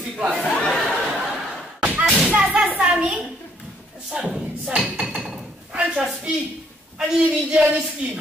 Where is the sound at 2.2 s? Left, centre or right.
Right.